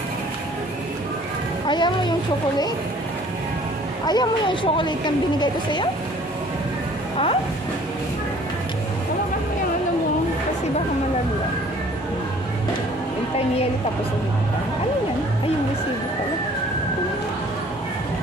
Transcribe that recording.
Ayaw mo yung chocolate? Ayaw mo yung chocolate na binigay ko sa'yo? Ha? Hawakan mo yung ano mo kasi baka malaglag. Yung time yellow tapos umata. Ano yan? Ay, yung resibo pala.